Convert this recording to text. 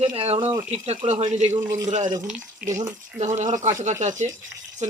এখনও ঠিকঠাক করে হয়নি। দেখুন বন্ধুরা, দেখুন দেখুন দেখুন, এখনও কাঁচা কাঁচা আছে।